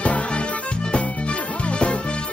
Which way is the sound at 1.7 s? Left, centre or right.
Left.